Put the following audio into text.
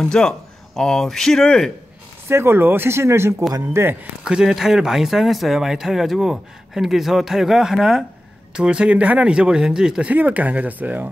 먼저 휠을 새 걸로 새 신을 신고 갔는데 그 전에 타이어를 많이 사용했어요. 많이 타이어가지고 하나님께서 타이어가 하나, 둘, 세 개인데 하나는 잊어버리셨는지 일단 세 개밖에 안 가졌어요.